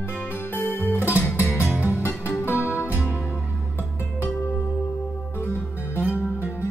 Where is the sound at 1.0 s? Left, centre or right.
Right.